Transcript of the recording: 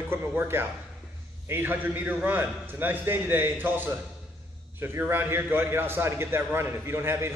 Equipment workout, 800-meter run. It's a nice day today in Tulsa. So if you're around here, go ahead and get outside and get that running. If you don't have 800